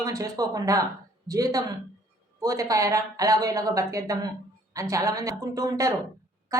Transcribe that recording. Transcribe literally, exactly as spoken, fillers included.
చేసుకోకుండా జీవితం పోతే పాయరా, అలాగో ఇలాగో బతికేద్దాము అని చాలామంది అనుకుంటూ ఉంటారు.